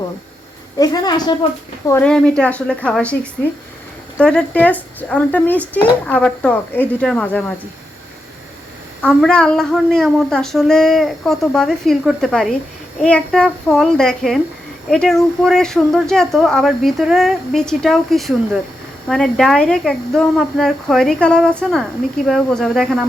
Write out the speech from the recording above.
ফল। এখানে আসার পরে আমি এটা আসলে খাওয়া শিখছি। তো এটা টেস্ট অনেকটা মিষ্টি আবার টক, এই দুটার মাঝামাঝি। আমরা আল্লাহর নিয়ামত আসলে কতভাবে ফিল করতে পারি। এই একটা ফল দেখেন, এটার উপরে সৌন্দর্য এত, আবার ভিতরে বিচিটাও কি সুন্দর, মানে ডাইরেক্ট একদম আপনার খয়েরি কালার আছে না, আমি কীভাবে বোঝাবো দেখেন।